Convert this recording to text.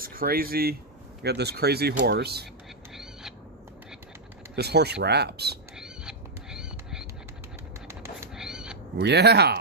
We got this crazy horse. This horse raps. Yeah.